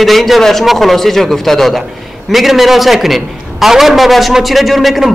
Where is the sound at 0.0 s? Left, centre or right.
Centre.